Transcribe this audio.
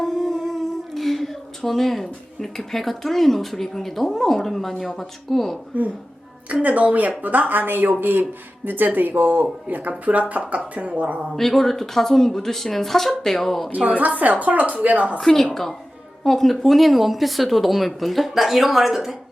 저는 이렇게 배가 뚫린 옷을 입은 게 너무 오랜만이어가지고. 근데 너무 예쁘다. 안에 여기 뮤제드 이거 약간 bra top 같은 거랑. 이거를 또 다손 무드 씨는 사셨대요. 저는 샀어요. 컬러 두 개나 샀어요. 그니까. 근데 본인 원피스도 너무 예쁜데? 나 이런 말 해도 돼?